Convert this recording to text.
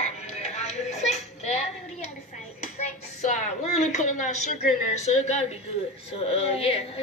Click that. Do the other side. Click. So I literally put a lot of sugar in there, so it gotta be good. So yeah.